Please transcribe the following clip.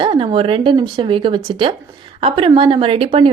நம்ம ஒரு 2 நிமிஷம் வேக வச்சுட்டு அப்புறமா நம்ம ரெடி பண்ணி